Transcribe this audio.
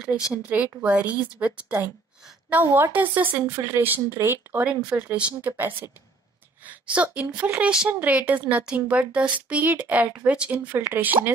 Infiltration rate varies with time. Now what is this infiltration rate or infiltration capacity? So infiltration rate is nothing but the speed at which infiltration is